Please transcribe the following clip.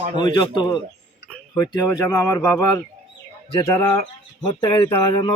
অভিযুক্ত হইতে হবে, যেন আমার বাবার যে যারা হত্যাকারী তারা যেন।